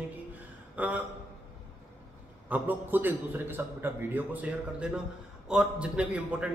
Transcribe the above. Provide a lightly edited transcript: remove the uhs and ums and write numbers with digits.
कि आप लोग खुद एक दूसरे के साथ बेटा वीडियो को शेयर कर देना और जितने भी इंपॉर्टेंट।